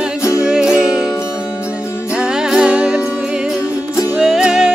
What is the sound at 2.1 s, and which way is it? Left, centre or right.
Music, centre.